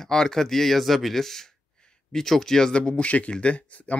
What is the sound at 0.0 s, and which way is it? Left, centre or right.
Speech, centre.